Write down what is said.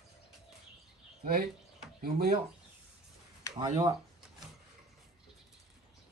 对，有没有？啊，有啊。